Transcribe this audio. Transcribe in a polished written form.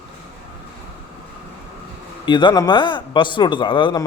இதுதான் நம்ம bus road தான். அதாவது நம்ம